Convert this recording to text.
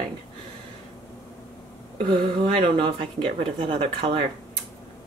Ooh, I don't know if I can get rid of that other color.